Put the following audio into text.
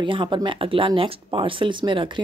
यहाँ पर मैं अगला नेक्स्ट पार्सल इसमें रख रही हूँ।